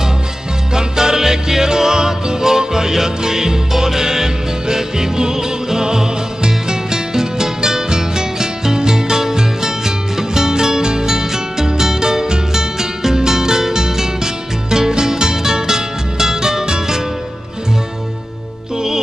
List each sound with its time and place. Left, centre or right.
0.7 s music: right